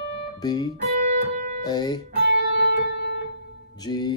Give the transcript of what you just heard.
B, A, G.